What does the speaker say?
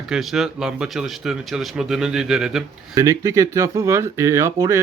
Arkadaşlar, lamba çalıştığını çalışmadığını diye denedim. Deneklik etrafı var. Oraya.